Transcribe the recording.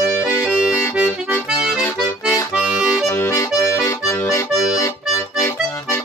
(no speech)